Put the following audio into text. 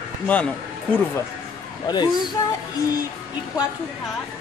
Mano, curva. Olha isso. Curva e 4K.